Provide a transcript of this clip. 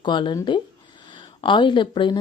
పెట్టుకోవాలండి. ఆయిల్ ఎప్పుడైనా.